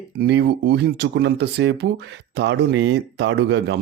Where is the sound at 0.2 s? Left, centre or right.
Right.